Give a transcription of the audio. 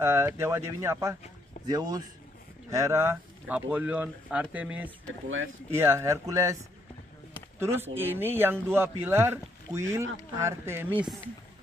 Dewa-dewinya apa? Zeus, Hera, Apollon, Artemis. Hercules. Iya, Hercules. Terus ini yang dua pilar kuil Artemis.